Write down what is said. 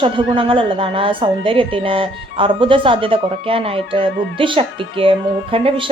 ഗുണങ്ങളുള്ളതാണ്. സൗന്ദര്യത്തിന്, അർബുദ സാധ്യത കുറയ്ക്കാനായിട്ട്, ബുദ്ധിശക്തിക്ക്, മൂർഖന്റെ വിഷം.